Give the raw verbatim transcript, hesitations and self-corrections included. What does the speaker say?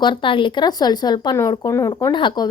ಗೊತ್ತಾಗ್ಲಿಕ್ರ ಸ್ವಲ್ಪ ಸ್ವಲ್ಪ ನೋಡ್ಕೊಂಡು ನೋಡ್ಕೊಂಡು ಹಾಕೋಬೇಕು.